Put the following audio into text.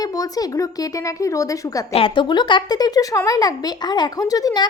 বলছে এগুলো কেটে নাকি রোদে শুকাতে। এতগুলো কাটতে তো একটু সময় লাগবে, আর এখন যদি না